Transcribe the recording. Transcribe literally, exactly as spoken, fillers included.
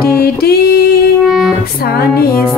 T T, Sunny.